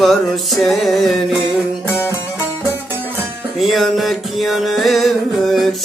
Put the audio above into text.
Var senin yanık yanık.